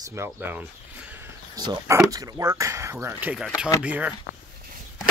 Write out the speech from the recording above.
Smelt down. So how it's gonna work, we're gonna take our tub here.